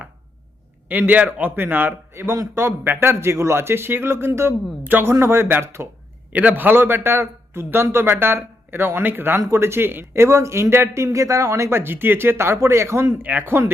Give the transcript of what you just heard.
ইন্ডিয়ার ওপেনার এবং top batter যেগুলো আছে সেগুলো কিন্তু জঘন্যভাবে ব্যর্থ। এরা ভালো ব্যাটার, দুর্দান্ত ব্যাটার, এরা অনেক রান করেছে এবং ইন্ডিয়ার টিমকে তারা অনেকবার জিতিয়েছে। তারপরে এখন এখন।